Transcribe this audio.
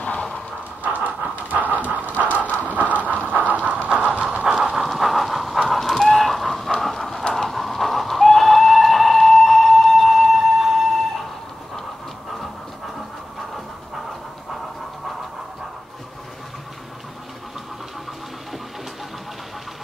(no speech)